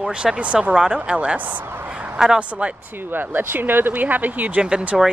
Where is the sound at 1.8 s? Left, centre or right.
Right.